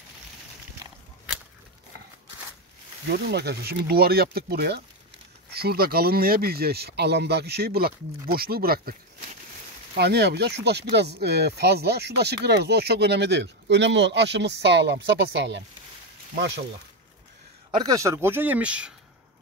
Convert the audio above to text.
Gördün mü arkadaşlar? Şimdi duvarı yaptık buraya. Şurada kalınlayabileceği alandaki şeyi boşluğu bıraktık. Ha, ne yapacağız? Şu taş biraz fazla. Şu taşı kırarız. O çok önemli değil. Önemli olan aşımız sağlam. Sapasağlam. Maşallah. Arkadaşlar koca yemiş.